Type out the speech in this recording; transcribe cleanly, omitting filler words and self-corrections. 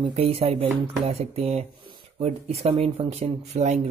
कई सारे बैलून फुला सकते हैं और इसका main function flying.